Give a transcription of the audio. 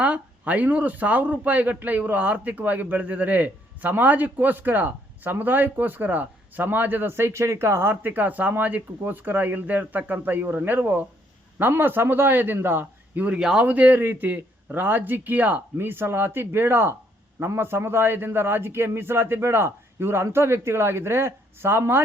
500,000 ರೂಪಾಯಿಗಟ್ಟಲೆ ಇವರು ಆರ್ಥಿಕವಾಗಿ ಬೆಳೆದಿದ್ದಾರೆ. ಸಮಾಜಕ್ಕೋಸ್ಕರ, ಸಮುದಾಯಕ್ಕೋಸ್ಕರ, ಸಮಾಜದ ಶೈಕ್ಷಣಿಕ, ಆರ್ಥಿಕ, ಸಾಮಾಜಿಕಕ್ಕೋಸ್ಕರ ಇಲ್ಲದೆ ಇರತಕ್ಕಂಥ ಇವರ ನೆರವು ನಮ್ಮ ಸಮುದಾಯದಿಂದ ಇವ್ರಿಗೆ ಯಾವುದೇ ರೀತಿ ರಾಜಕೀಯ ಮೀಸಲಾತಿ ಬೇಡ. ನಮ್ಮ ಸಮುದಾಯದಿಂದ ರಾಜಕೀಯ ಮೀಸಲಾತಿ ಬೇಡ. ಇವರು ಅಂಥ ವ್ಯಕ್ತಿಗಳಾಗಿದ್ದರೆ ಸಾಮಾನ್ಯ.